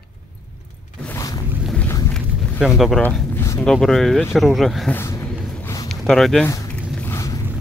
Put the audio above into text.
Всем доброго. Добрый вечер уже. Второй день.